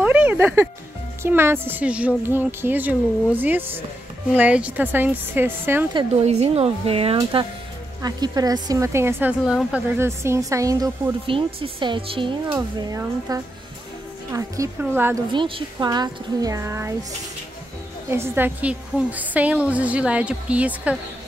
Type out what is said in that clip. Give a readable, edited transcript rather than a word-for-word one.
Colorida. Que massa esse joguinho aqui de luzes. Em LED tá saindo R$ 62,90. Aqui pra cima tem essas lâmpadas assim, saindo por R$ 27,90. Aqui pro lado, R$ 24. Esses daqui com 100 luzes de LED pisca.